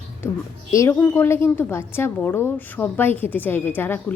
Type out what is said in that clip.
তো এরকম করলে কিন্তু বাচ্চা বড় সবাই খেতে চাইবে, যারা।